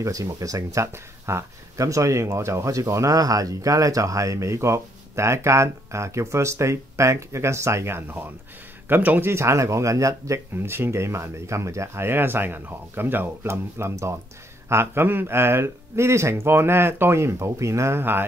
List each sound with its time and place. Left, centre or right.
0.0 s speech: right
9.3 s speech: right
10.6 s speech: right